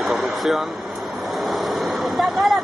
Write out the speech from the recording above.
Corrupción. Está acá la